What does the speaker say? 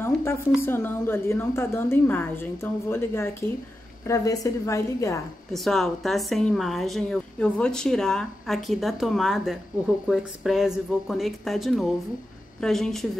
Não tá funcionando ali, não tá dando imagem. Então, eu vou ligar aqui para ver se ele vai ligar. Pessoal, tá sem imagem. Eu vou tirar aqui da tomada o Roku Express e vou conectar de novo pra gente ver.